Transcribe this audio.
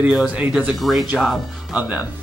Videos, and he does a great job of them.